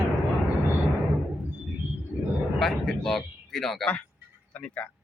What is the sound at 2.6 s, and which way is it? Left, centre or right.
Speech, centre.